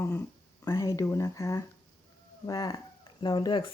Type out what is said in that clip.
มาให้ดูนะคะ ว่าเราเลือก